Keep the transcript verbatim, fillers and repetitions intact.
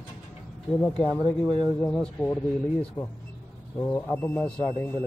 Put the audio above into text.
ये मैं कैमरे की वजह से जो है ना सपोर्ट दे ली इसको, तो अब मैं स्टार्टिंग पे।